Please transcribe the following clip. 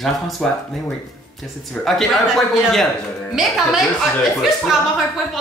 Jean-François, mais oui. Qu'est-ce que tu veux? Ok, un point pour Miguel. Mais quand même, est-ce que je pourrais avoir un point pour